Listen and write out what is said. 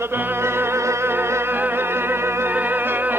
Day.